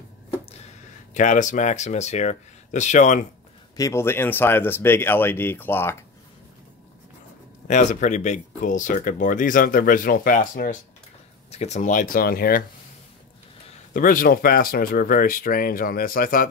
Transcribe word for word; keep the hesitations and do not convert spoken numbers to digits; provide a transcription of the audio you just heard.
Catus Maximus here. Just showing people the inside of this big L E D clock. It has a pretty big, cool circuit board. These aren't the original fasteners. Let's get some lights on here. The original fasteners were very strange on this. I thought